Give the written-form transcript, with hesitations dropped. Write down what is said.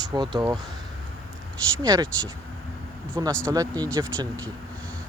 Doszło do śmierci 12-letniej dziewczynki.